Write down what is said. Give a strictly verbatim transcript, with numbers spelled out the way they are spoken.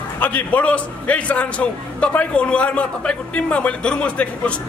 अघि बढोस्, यही चाहन्छौँ। तपाईँको अनुहारमा, तपाईँको टिममा मैले धुर्मुस देखेको छु।